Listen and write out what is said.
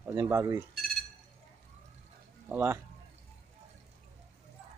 Fazendo barulho. Olha lá.